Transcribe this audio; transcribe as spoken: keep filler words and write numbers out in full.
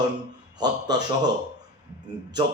হত্যা সহ যত।